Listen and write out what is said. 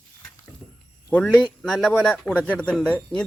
കൊള്ളി നല്ലപോലെ ഉടച്ചെടുത്തിട്ടുണ്ട്. ഇനി.